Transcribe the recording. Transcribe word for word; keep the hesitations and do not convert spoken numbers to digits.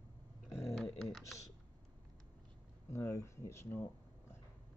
Uh, it's... No, it's not.